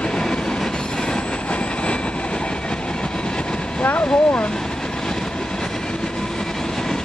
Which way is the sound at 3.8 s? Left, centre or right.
Left.